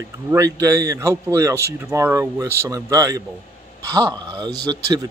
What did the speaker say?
Great day, and hopefully I'll see you tomorrow with some invaluable positivity.